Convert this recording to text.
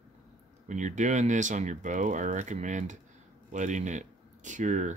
When you're doing this on your bow, I recommend letting it cure.